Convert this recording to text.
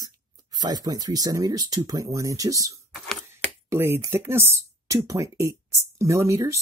5.3 centimeters, 2.1 inches. Blade thickness, 2.8 millimeters.